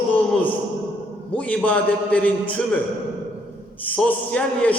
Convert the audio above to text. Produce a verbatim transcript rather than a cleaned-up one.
Olduğumuz bu ibadetlerin tümü sosyal yaşam.